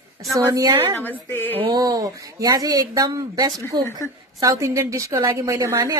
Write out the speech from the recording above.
सोनिया। नमस्ते। हो, यहाँ चाहिँ एकदम best cook south Indian disco लागि मैले माने।